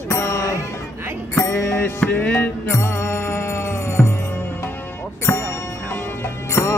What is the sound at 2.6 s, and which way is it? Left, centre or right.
Music, left.